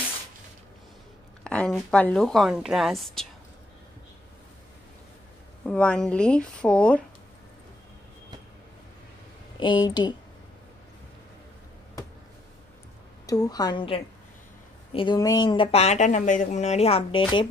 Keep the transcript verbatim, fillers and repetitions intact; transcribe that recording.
And pallu contrast. Only four eighty, two hundred. இதுவுமே இந்த pattern நம்ம இதுக்கு முன்னாடி அப்டேட்டே.